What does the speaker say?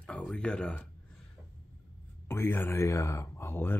Oh, we got a letter.